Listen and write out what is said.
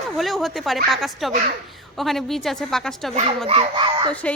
হলেও হতে পারে পাকা স্ট্রবেরি, ওখানে বীজ আছে পাকা স্ট্রবেরির মধ্যে। তো সেই।